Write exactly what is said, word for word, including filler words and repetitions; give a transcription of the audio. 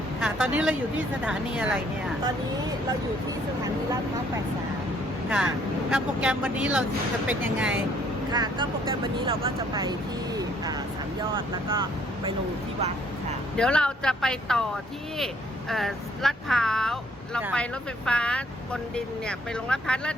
ค่ะ ตอนนี้เราอยู่ที่สถานีอะไรเนี่ย ตอนนี้เราอยู่ที่สถานีลาดพร้าวแปดสิบสาม ค่ะแล้วโปรแกรมวันนี้เราจะเป็นยังไง ค่ะ ก็โปรแกรมวันนี้เราก็จะไปที่อ่าสามยอดแล้วก็ไปลงที่วัดค่ะ เดี๋ยวเราจะไปต่อที่เอ่อลาดพร้าว เราไปรถไฟฟ้าบนดินเนี่ย ไปลงลาดพร้าวแล้ว